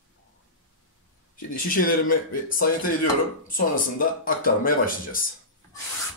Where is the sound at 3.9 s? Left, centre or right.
Left.